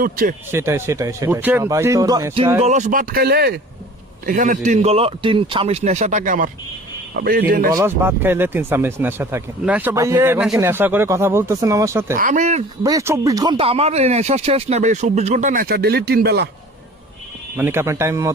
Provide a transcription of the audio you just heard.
উঠছে। সেটাই সেটাই সেটাই। বুঝছেন? সবাই তো তিন গলস ভাত খাইলে এখানে 3 চামিচ নেশা থাকে আমার। ভাই, এই যে তিন গলস ভাত খাইলে 3 চামচ নেশা থাকে। নেশা ভাই, আপনি কি এখন কি নেশা করে কথা বলতেছেন আমার সাথে? আমি ভাই 24 ঘন্টা আমার এই নেশা শেষ নাই ভাই, 24 ঘন্টা নেশা, ডেলি 3 বেলা। মানে কি আপনার টাইম?